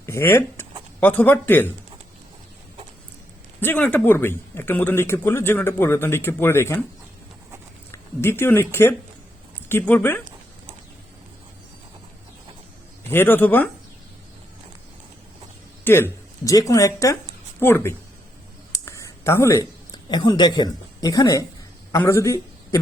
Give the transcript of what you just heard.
Head অথবা টেল, যে কোনো একটা পড়বেই। একটা মুদ্রা নিক্ষেপ করলে যে কোনো একটা পড়বে। আপনার নিক্ষেপ করে দেখেন। দ্বিতীয় নিক্ষেপ কি পড়বে? হেড অথবা টেল, যে কোনো একটা পড়বে। তাহলে এখন দেখেন, এখানে আমরা যদি